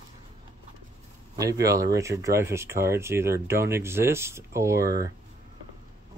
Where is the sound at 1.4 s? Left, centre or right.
Centre.